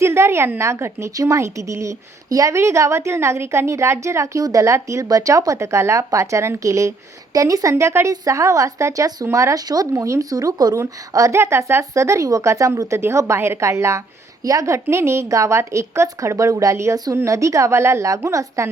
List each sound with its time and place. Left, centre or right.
0.0 s a woman's voice: right
10.8 s a woman's voice: right